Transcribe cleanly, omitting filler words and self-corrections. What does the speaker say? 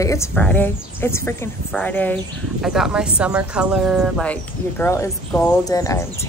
It's Friday. It's freaking Friday. I got my summer color. Like, your girl is golden. I am